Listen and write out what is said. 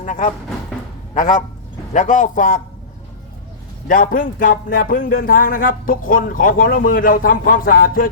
นะครับ แล้วก็ฝาก อย่าเพิ่งกลับอย่าเพิ่งเดินทางนะครับ ทุกคนขอความร่วมมือเราทำความสะอาดช่วย